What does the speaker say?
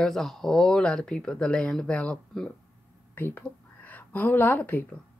There's a whole lot of people, the land development people, a whole lot of people.